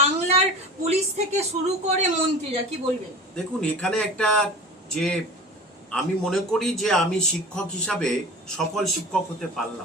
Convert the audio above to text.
বাংলার পুলিশ থেকে শুরু করে মন্ত্রীরা, কি বলবেন? দেখুন, এখানে একটা যে আমি মনে করি যে আমি শিক্ষক হিসাবে সফল শিক্ষক হতে পারলাম।